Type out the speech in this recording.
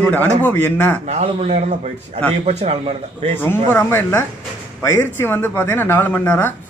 அனுபவம் என்ன? 4 மணி நேரம் தான் பயிற்சி, அதிகபட்சம் 4 மணி நேரம் தான். ரொம்ப ரொம்ப இல்லை. பயிற்சி வந்து பார்த்தீங்கன்னா 4 மணி நேரம்.